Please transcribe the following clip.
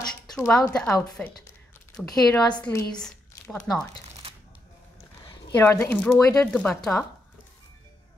Throughout the outfit, for ghera, sleeves, whatnot. Here are the embroidered dupatta.